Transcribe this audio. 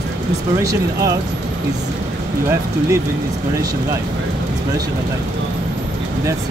Inspiration in art is you have to live in inspiration life, inspirational life. And that's